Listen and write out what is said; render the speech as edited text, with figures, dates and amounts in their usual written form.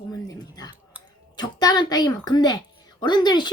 보면 됩니다. 적당한 딸기맛. 근데 어른들은.